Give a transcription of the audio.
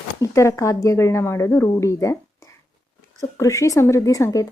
ಈ ಥರ ಖಾದ್ಯಗಳನ್ನ ಮಾಡೋದು ರೂಢಿ ಇದೆ. ಸೊ ಕೃಷಿ ಸಮೃದ್ಧಿ ಸಂಕೇತ.